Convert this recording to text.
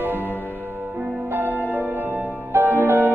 (no speech)